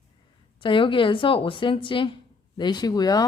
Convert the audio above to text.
자, 여기에서 5cm 내시고요.